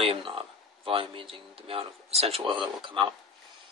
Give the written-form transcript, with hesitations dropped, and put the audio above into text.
Volume knob. Volume meaning the amount of essential oil that will come out.